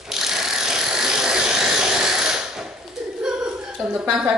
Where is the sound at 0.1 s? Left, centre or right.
Centre.